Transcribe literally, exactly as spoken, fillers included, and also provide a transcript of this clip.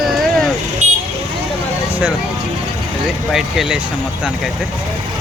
సరే, ఇది బయటికి వెళ్ళేసినాం మొత్తానికైతే.